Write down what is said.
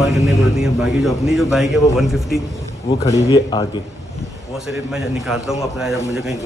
करनी पड़ती है। बाकी जो अपनी जो बाइक है वो 150 वो खड़ी हुई है आगे, वो सिर्फ मैं निकालता हूँ अपना जब मुझे कहीं।